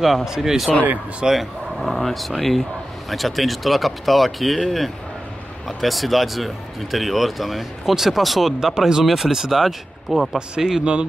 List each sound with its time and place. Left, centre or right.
0.2 s speech: centre
10.3 s speech: centre
10.8 s speech: right